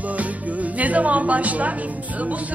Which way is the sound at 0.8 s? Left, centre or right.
Right.